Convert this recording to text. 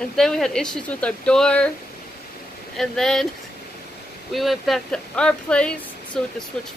And then we had issues with our door. And then we went back to our place so we could switch.